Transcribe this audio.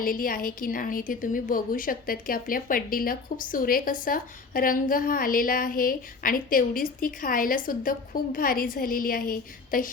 आलेली आहे की नाही. आणि इथे तुम्ही बघू शकतात की आपल्या पड्डीला खूप सुरेख असा रंग हा आलेला आहे आणि तेवढीच ती खायलासुद्धा खूप भारी झालेली आहे. तर.